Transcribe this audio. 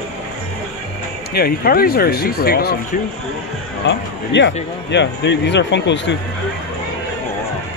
Yeah, Hikaris are super awesome too. Huh? Yeah, yeah. These are Funkos too. Oh, wow.